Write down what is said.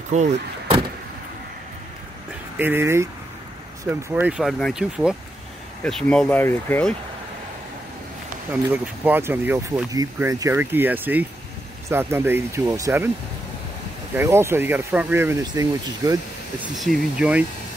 Call it 888-748-5924. That's from Old Larry Curly. I'm looking for parts on the 04 Jeep Grand Cherokee SE, stock number 8207. Okay, also you got a front rear in this thing, which is good. It's the CV joint.